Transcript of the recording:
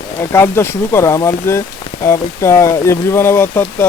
কাজটা শুরু করা, আমার যে একটা এভরি বানাবো, অর্থাৎ।